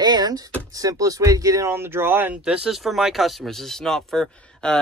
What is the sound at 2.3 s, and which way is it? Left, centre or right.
Speech, centre.